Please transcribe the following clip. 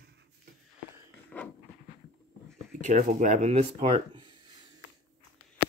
Be careful grabbing this part.